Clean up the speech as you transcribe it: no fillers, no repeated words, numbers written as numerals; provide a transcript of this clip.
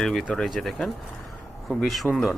ভিতরে এই যে দেখেন খুবই সুন্দর।